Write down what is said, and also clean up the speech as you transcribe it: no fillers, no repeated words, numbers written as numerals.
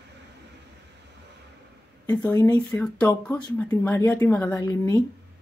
Εδώ είναι η Θεοτόκος με την Μαρία τη Μαγδαληνή.